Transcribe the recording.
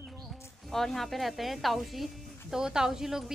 और यहाँ पे रहते हैं ताऊ जी, तो ताऊ जी लोग भी।